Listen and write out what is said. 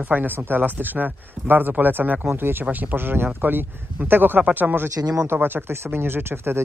Fajne są te elastyczne. Bardzo polecam, jak montujecie właśnie poszerzenia nadkoli. Tego chlapacza możecie nie montować, jak ktoś sobie nie życzy, wtedy.